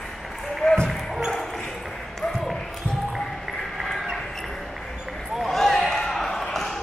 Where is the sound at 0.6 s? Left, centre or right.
Centre.